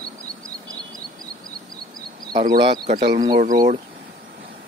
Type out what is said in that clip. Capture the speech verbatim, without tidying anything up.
Argoda Katalmod road.